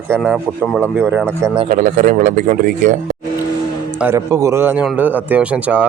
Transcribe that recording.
തന്നെ പുട്ടും വിളമ്പി ഒരേ കണക്ക് തന്നെ കടലക്കറിയും വിളമ്പിക്കൊണ്ടിരിക്കുക. അരപ്പ് കുറുകാഞ്ഞുകൊണ്ട് അത്യാവശ്യം ചാറ്.